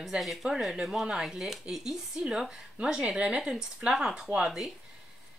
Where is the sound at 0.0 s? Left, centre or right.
Centre.